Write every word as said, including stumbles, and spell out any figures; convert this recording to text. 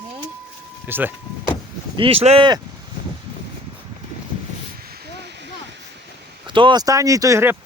Пішли. Пішли! Хто останній, той гриб.